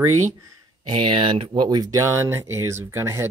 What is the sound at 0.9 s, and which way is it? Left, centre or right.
Speech, right.